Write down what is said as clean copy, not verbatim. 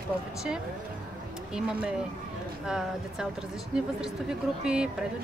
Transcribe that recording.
Повече. Имаме деца от различни възрастови групи,